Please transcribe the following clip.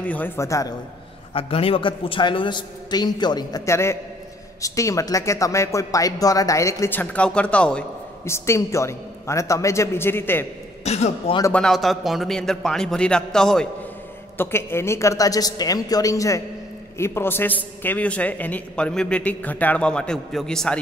હોય, વધારે હોય. આ ઘણી વખત પૂછાયેલું છે સ્ટીમ ક્યોરિંગ. અત્યારે સ્ટીમ એટલે કે તમે કોઈ પાઇપ દ્વારા ડાયરેક્ટલી છંટકાવ કરતા હોય એ સ્ટીમ ક્યોરિંગ, અને તમે જે બીજી રીતે પોન્ડ બનાવતા હોય, પોન્ડની અંદર પાણી ભરી રાખતા હોય, તો કે એની કરતાં જે સ્ટેમ ક્યોરિંગ છે એ પ્રોસેસ કેવી છે? એની પરમિએબિલિટી ઘટાડવા માટે ઉપયોગી સારી.